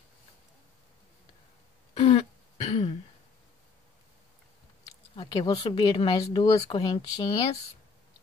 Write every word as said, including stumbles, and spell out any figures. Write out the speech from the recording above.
Aqui eu vou subir mais duas correntinhas.